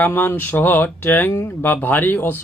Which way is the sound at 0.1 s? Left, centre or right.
Left.